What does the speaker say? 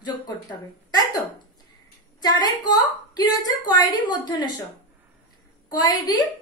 যোগ করতে হবে, তাই তো? চারের ক কি রয়েছে? কয়রি মধ্যনেশ, কয়রি।